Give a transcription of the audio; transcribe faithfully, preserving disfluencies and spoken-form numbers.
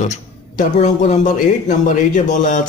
তারপর অঙ্ক number eight, number এইটে বলা আছে।